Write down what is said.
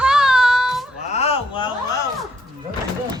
Home! Wow.